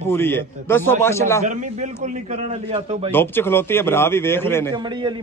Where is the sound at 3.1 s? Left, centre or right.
Centre.